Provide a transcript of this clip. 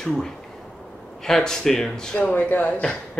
Two hat stands. Oh my gosh.